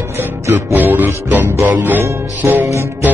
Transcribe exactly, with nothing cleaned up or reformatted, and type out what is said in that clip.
Que por escandaloso un